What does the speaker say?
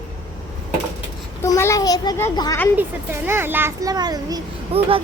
तुम्हाला हे सगळं घाण दिसत आहे ना? लास्टला माझं उभं.